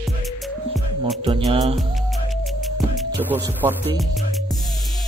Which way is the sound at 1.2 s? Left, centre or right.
Centre.